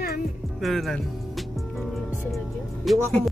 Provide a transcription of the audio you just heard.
Nanan. Yung ako.